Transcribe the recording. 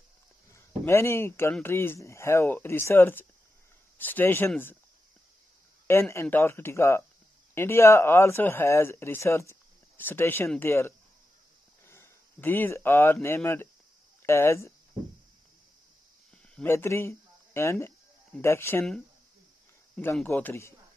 Many countries have research stations in Antarctica. India also has research station there. These are named as Maitri and Dakshin Gangotri.